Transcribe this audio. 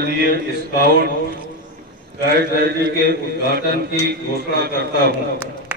Scout guide rally के उद्घाटन की घोषणा करता हूं।